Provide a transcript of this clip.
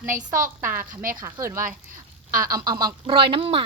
ในซอกตาค่ะแม่ค่ะ เขาเอิ้นว่ารอยน้ำหมาก